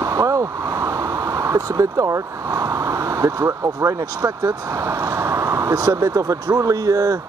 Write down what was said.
Well, it's a bit dark, bit of rain expected. It's a bit of a drooly.